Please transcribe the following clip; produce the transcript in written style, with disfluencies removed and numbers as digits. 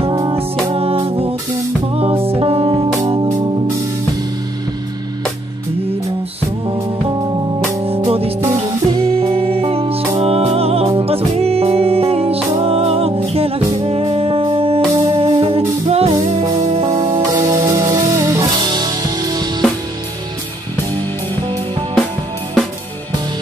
Demasiado tiempo cerrado y los ojos no distinguen brillo, más brillo que el ajeno a ellos.